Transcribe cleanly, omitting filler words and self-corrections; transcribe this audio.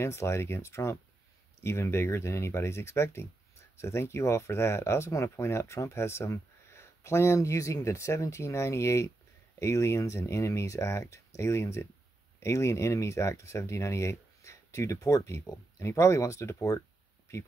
Landslide against Trump, even bigger than anybody's expecting. So thank you all for that. I also want to point out Trump has some plan using the 1798 Aliens and Enemies Act, Alien Enemies Act of 1798, to deport people. And he probably wants to deport people.